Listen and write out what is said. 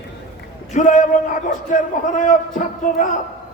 জুলাই এবং আগস্টের মহানায়ক ছাত্ররা।